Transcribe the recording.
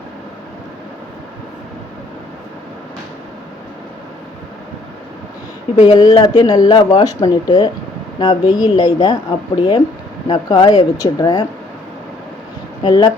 இப்போ எல்லாத்தையும் நல்லா வாஷ் பண்ணிவிட்டு நான் வெயிலில் இதை அப்படியே நான் காய வச்சிடுறேன். நல்லா.